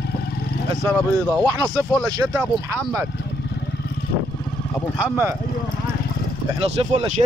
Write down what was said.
السنة بيضاء. وإحنا صيف ولا شتاء يا أبو محمد؟ أبو محمد. أيوه معاك. إحنا صيف ولا شتاء؟